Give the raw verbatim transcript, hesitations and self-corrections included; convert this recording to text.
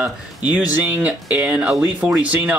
Using an Elite forty Cena.